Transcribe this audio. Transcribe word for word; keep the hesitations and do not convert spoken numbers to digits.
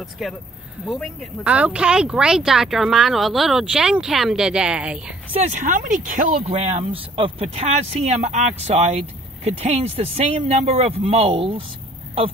Let's get it moving. Okay, great, Doctor Romano. A little Gen Chem today. It says how many kilograms of potassium oxide contains the same number of moles of